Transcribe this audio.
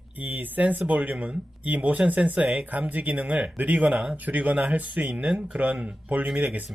이 sense volume은 이 모션 센서의 감지 기능을 늘리거나 줄이거나 할 수 있는 그런 볼륨이 되겠습니다.